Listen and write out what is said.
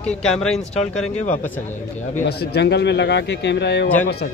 Camera install करेंगे, वापस आ जाएंगे। अभी बस जंगल में लगा के कैमरा ये वापस आ।